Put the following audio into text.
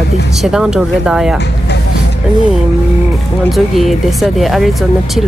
འདི་བྱེ་ཐང་འགྲོ་རེད་ད་ཡ། ཨ་ནི་ང་ཚོ་གི་བསྡད་ས་དེ་ཨ་རི་ཛོ་ན་འཁྲིས་ལ།